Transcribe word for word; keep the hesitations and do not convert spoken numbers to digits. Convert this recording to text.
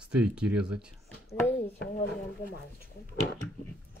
Стейки резать. Подождите, мы возьмем бумажечку.